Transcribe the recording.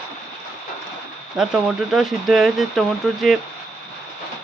আর টমেটোটাও সিদ্ধ হয়ে গেছে। টমেটোর যে।